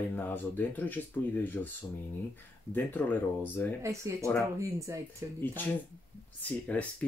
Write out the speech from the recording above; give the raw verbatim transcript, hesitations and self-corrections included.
Il naso dentro i cespugli dei gelsomini, dentro le rose. Eh sì, e ci Ora, trovo gli insetti ogni tanto. i ce- sì, le spine.